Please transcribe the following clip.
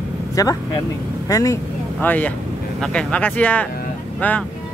Siapa? Henny. Henny. Oh iya. Oke, makasih ya, Bang.